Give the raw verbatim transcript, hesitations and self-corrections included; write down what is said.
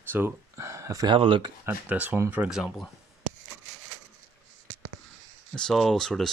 So if we have a look at this one, for example, it's all sort of